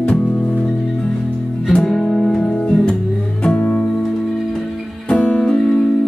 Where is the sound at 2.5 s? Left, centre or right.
Left.